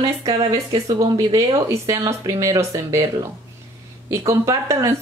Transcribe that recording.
Cada vez que subo un video y sean los primeros en verlo. Y compártanlo en